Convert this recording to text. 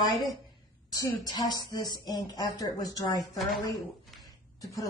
To test this ink after it was dry thoroughly, to put a